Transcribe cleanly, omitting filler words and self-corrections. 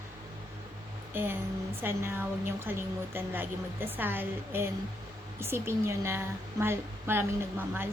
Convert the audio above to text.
And sana huwag niyong kalimutan lagi magdasal and isipin niyo na maraming nagmamahal.